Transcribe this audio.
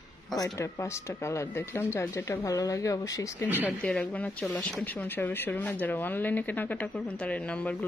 কয়টা, পাঁচটা কালার দেখলাম। যার যেটা ভালো লাগে অবশ্যই স্ক্রিনশট দিয়ে রাখবেন আর চলে আসবেন সুমন সাহেবের শোরুমে। যারা অনলাইনে কেনাকাটা করবেন তারা এই নাম্বারগুলো।